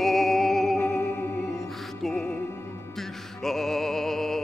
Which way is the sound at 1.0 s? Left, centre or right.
Left.